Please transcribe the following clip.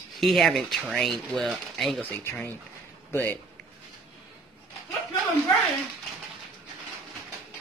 He haven't trained. Well, I ain't gonna say trained, but.